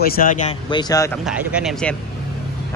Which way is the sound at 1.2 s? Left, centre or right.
Centre.